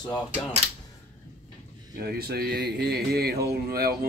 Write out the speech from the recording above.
So I was kind of, you know, he said he ain't holding out.